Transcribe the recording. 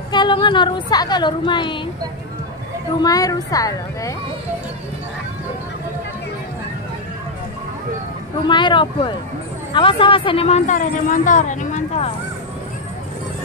Kalau ngono rusak kalau rumahnya. Rumahnya rusak lho, oke. Rumahnya robol. Awas awas, ini motor, ini motor, ini motor.